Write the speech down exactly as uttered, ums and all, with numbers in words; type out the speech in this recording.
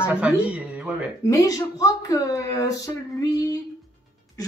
Sa famille, et ouais, ouais. Mais je crois que celui...